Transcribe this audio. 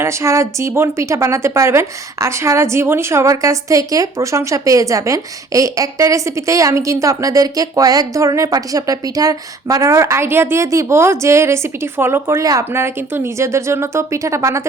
সারা জীবন পিঠা বানাতে পারবেন আর সারা জীবনই সবার কাছ থেকে প্রশংসা পেয়ে যাবেন। এই একটা রেসিপিতেই আমি কিন্তু আপনাদেরকে কয়েক ধরনের পাটিসাপটা পিঠার বানানোর আইডিয়া দিয়ে দিব, যে রেসিপিটি ফলো করলে আপনারা কিন্তু নিজেদের জন্য তো পিঠাটা বানাতে